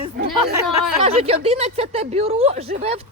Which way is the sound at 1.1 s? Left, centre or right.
Centre.